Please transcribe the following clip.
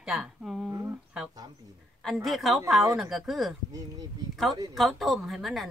จ้ะ อ๋อ เขา 3 ปี อันที่เขาเผานั่นก็คือ นี่ปี เขาต้มให้มันนั่น